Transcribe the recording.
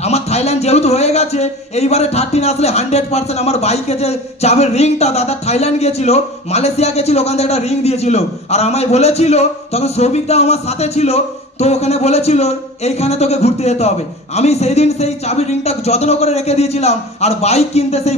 আমার থাইল্যান্ড যেহেতু হয়ে গেছে, এইবারে 13 আসলে 100% আমার বাইকে যে চাবির রিংটা, দাদা থাইল্যান্ড গিয়েছিল, মালয়েশিয়া গেছিল, ওখান থেকে একটা রিং দিয়েছিল। আর আমায় বলেছিল, তখন সৌভিকদা আমার সাথে ছিল, তো ওখানে বলেছিল এইখানে তোকে ঘুরতে যেতে হবে। আমি সেই দিন সেই চাবির রিংটা যত্ন করে রেখে দিয়েছিলাম, আর বাইক কিনতে সেই।